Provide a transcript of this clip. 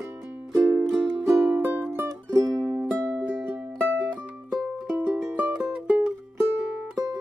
(no speech)